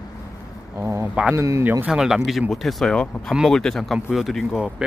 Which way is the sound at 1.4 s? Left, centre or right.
Right.